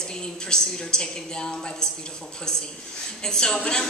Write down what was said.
Being pursued or taken down by this beautiful pussy. And so what I'm